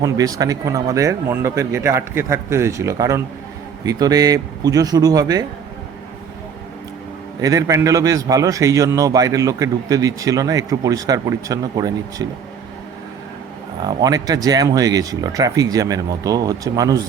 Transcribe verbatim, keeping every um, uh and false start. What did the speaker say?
বেশ খানিকক্ষণ আমাদের মণ্ডপের গেটে আটকে থাকতে হয়েছিল, কারণ ভিতরে পুজো শুরু হবে। এদের প্যান্ডেলও বেশ ভালো, সেই জন্য বাইরের লোককে ঢুকতে দিচ্ছিল না, একটু পরিষ্কার পরিচ্ছন্ন করে নিচ্ছিল। অনেকটা জ্যাম হয়ে গেছিলো, ট্রাফিক জ্যামের মতো হচ্ছে মানুষ।